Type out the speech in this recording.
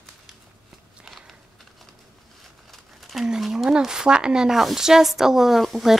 And then you want to flatten it out just a little